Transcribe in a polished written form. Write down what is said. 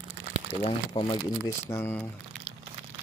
Kailangan ko pa mag-invest ng